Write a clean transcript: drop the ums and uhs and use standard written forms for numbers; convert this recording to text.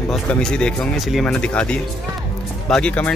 बहुत कम ही देखे होंगे, इसलिए मैंने दिखा दिए। बाकी कमेंट।